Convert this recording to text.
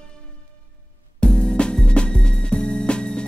(no speech)